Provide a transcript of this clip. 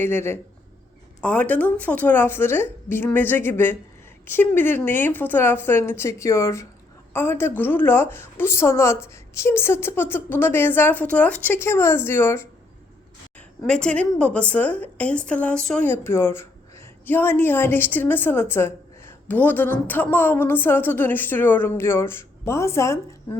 Şeyleri. Arda'nın fotoğrafları bilmece gibi. Kim bilir neyin fotoğraflarını çekiyor. Arda gururla bu sanat, kimse tıpatıp buna benzer fotoğraf çekemez diyor. Mete'nin babası enstalasyon yapıyor. Yani yerleştirme sanatı. Bu odanın tamamını sanata dönüştürüyorum diyor. Bazen